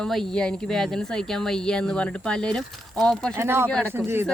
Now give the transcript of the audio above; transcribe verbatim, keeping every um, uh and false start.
വയ്യ, എനിക്ക് വേദന സഹിക്കാൻ വയ്യ എന്ന് പറഞ്ഞിട്ട് പലരും ഓപ്പറേഷൻ.